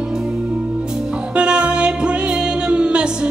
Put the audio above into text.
And I bring a message.